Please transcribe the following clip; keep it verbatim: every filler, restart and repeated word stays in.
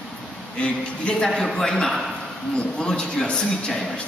えー、入れた曲は今もうこの時期は過ぎちゃいました。